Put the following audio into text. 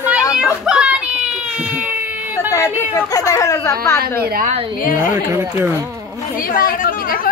My little pony. Con los zapatos. Ah, mira, mira. Mira, ¿cómo le quedan? Sí, va, combiné.